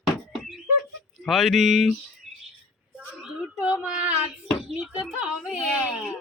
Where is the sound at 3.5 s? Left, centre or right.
Centre.